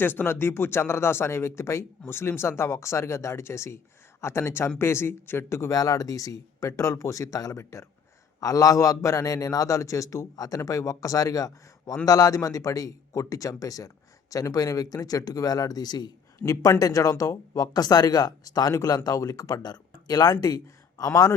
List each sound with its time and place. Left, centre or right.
0.0 s speech: left
8.4 s a man's voice: left
16.5 s a man's voice: left